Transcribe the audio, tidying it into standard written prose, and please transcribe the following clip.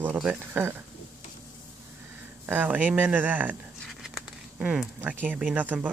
A little bit. Oh, amen to that. I can't be nothing but.